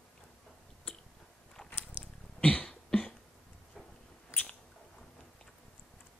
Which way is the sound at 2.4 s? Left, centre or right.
Left.